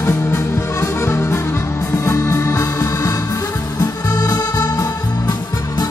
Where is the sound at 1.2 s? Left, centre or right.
Left.